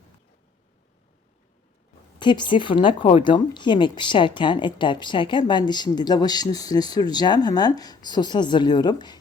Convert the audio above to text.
Tepsi fırına koydum. Yemek pişerken, etler pişerken ben de şimdi lavaşın üstüne süreceğim. Hemen sos hazırlıyorum.